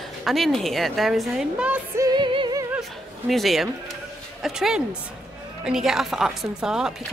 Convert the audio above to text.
And in here there is a massive museum of trains. And you get off at Oxenthorpe, you